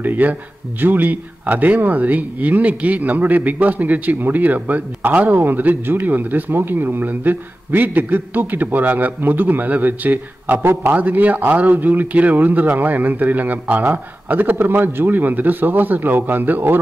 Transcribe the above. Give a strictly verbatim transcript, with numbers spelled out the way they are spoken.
Julie. அதே மாதிரி இன்னைக்கு நம்மளுடைய பிக் பாஸ் நிகழ்ச்சி முடிகிறப்ப ஆரவ வந்துட்டு ஜூலி வந்துட்டு ஸ்மோக்கிங் ரூம்லேருந்து வீட்டுக்கு தூக்கிட்டு போறாங்க முதுகு மேலே வச்சு. அப்போ பாதிலேயே ஆரவ் ஜூலி கீழே விழுந்துடுறாங்களா என்னன்னு தெரியலங்க. ஆனால் அதுக்கப்புறமா ஜூலி வந்துட்டு சோஃபா செட்டில் உட்காந்து.